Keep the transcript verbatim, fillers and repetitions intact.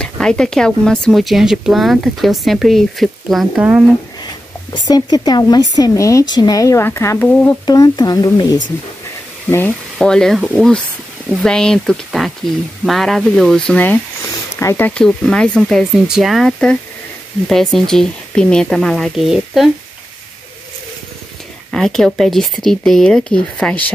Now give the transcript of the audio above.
Aí tá aqui algumas mudinhas de planta que eu sempre fico plantando. Sempre que tem algumas sementes, né, eu acabo plantando mesmo, né? Olha os, o vento que tá aqui, maravilhoso, né? Aí tá aqui mais um pezinho de ata, um pezinho de pimenta malagueta. Aqui é o pé de estrideira, que faz